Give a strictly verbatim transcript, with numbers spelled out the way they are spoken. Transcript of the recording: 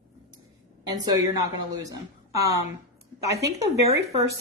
And so you're not gonna lose them. Um, I think the very first